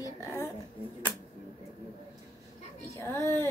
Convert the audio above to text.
That. Yes.